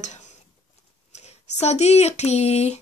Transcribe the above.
صديقي.